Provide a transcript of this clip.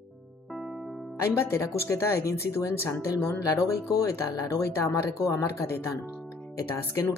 Hainbat erakusketa egin zituen San Telmon 80ko eta 90eko hamarkadetan, eta azken.